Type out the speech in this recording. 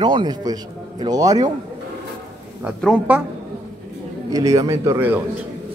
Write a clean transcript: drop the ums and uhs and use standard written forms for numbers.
Pues el ovario, la trompa y el ligamento redondo.